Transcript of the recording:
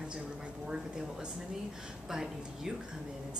Over my board, but they won't listen to me. But if you come in and